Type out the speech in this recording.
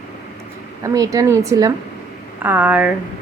আমি এটা নিয়েছিলাম। আর।